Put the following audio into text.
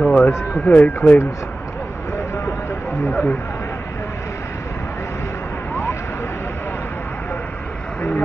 Look at how it climbs.